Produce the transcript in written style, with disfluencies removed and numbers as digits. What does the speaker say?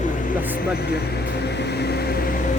Last budget.